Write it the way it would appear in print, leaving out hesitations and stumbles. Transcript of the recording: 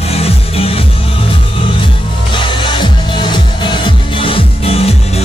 (no speech)